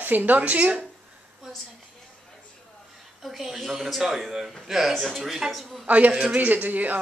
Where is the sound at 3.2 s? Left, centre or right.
Centre.